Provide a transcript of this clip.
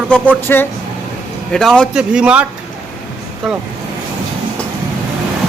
করছে। এটা হচ্ছে ভিমার্ট। চলো।